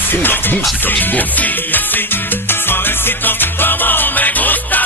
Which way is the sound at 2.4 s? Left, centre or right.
Left.